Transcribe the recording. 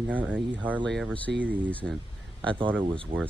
You hardly ever see these, and I thought it was worth